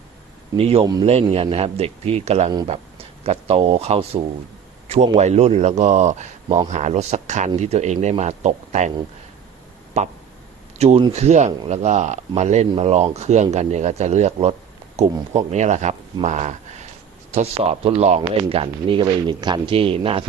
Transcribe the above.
นิยมเล่นกันนะครับ เด็กที่กำลังแบบกระโตเข้าสู่ช่วงวัยรุ่น แล้วก็มองหารถสักคันที่ตัวเองได้มาตกแต่ง ปรับ จูนเครื่องแล้วก็มาเล่นมาลองเครื่องกันเนี่ยก็จะเลือกรถกลุ่มพวกนี้แหละครับ มา ทดสอบทดลองเล่นกัน นี่ก็เป็นอีกหนึ่งคันที่น่าส